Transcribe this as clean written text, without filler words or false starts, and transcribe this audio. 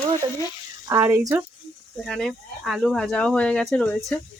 এটা দিয়ে। আর এই যে এখানে আলু ভাজাও হয়ে গেছে রয়েছে।